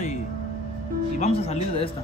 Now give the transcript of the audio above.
Y vamos a salir de esta.